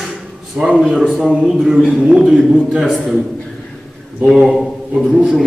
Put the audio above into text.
Славний Ярослав Мудрий був тестем, бо одружував.